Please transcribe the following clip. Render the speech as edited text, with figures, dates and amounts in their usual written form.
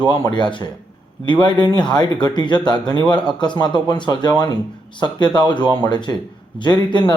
જોવા મળ્યા છે. ડિવાઈડરની હાઇટ ઘટી જતાં ઘણીવાર અકસ્માતો પણ સર્જાવાની શક્યતાઓ જોવા મળે છે. જે રીતે.